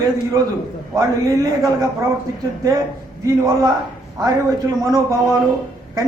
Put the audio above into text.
లేదు. ఈరోజు వాళ్ళు ఇల్లీగల్గా ప్రవర్తించితే దీనివల్ల ఆర్యవైశ్యుల మనోభావాలు.